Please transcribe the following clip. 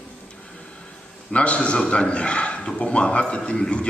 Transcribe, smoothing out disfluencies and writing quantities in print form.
Наше завдання — допомагати тим людям.